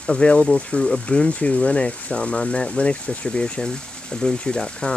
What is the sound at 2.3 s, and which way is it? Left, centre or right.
Speech, centre.